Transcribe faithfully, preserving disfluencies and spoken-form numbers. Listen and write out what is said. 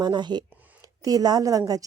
आहे. ती लाल रंगाची.